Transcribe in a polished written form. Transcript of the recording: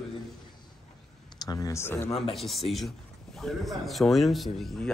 همین است. من backstage و شما اینو می‌تونی بگی.